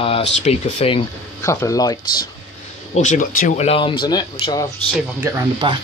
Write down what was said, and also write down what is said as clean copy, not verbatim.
Speaker thing, a couple of lights. Also got tilt alarms in it, which I'll see if I can get around the back.